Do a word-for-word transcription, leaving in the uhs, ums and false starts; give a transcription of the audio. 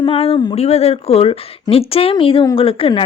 மாதம் முடிவதற்குள் நிச்சயம் இது உங்களுக்கு.